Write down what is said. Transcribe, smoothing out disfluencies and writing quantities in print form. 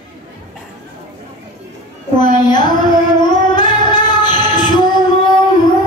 ويوم نحشرهم.